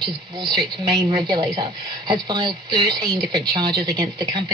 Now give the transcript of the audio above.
Is Wall Street's main regulator, has filed 13 different charges against the company.